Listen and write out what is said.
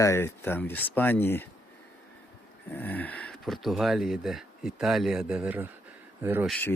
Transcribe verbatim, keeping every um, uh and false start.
Там в Іспанії, е, Португалії, де Італія, де виро- вирощують.